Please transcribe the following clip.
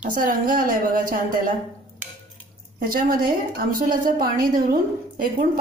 असा रंग आलाय बघा छान त्याला. ह्याच्यामध्ये आमसुलाचं पाणी धरून एकूण